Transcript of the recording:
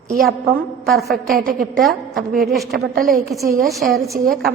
ഈ അപ്പം പെർഫെക്റ്റ് ആയിട്ട് കിട്ടുക. അപ്പോൾ വീഡിയോ ഇഷ്ടപ്പെട്ടാൽ ലൈക്ക് ചെയ്യുക, ഷെയർ ചെയ്യുക.